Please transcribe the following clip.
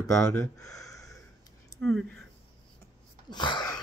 About it.